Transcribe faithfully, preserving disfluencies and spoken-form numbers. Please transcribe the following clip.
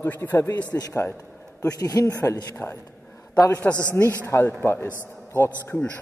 Durch die Verweslichkeit, durch die Hinfälligkeit, dadurch, dass es nicht haltbar ist, trotz Kühlschrank.